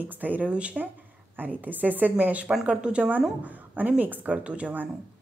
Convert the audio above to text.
Mix થઈ રહ્યું છે. આ રીતે સહેજ સહેજ મેશ પણ કરતું જવાનું અને મિક્સ કરતું જવાનું.